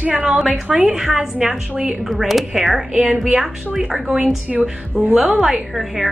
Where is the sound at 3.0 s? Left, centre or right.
Right.